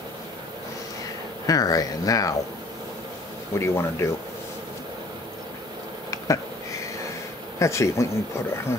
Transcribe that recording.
Alright, and now, what do you want to do? Let's see, we can put a,